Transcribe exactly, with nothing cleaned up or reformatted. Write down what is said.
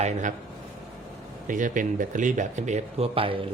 นะครับ นี่จะเป็นแบตเตอรี่แบบ MS ทั่วไป